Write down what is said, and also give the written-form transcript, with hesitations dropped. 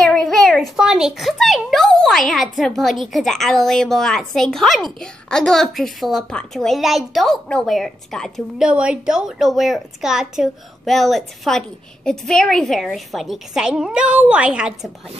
Very, very funny, because I know I had some honey, because I had a label that saying honey. A glove full of pot to, and I don't know where it's got to. No, I don't know where it's got to. Well, it's funny. It's very, very funny, because I know I had some honey.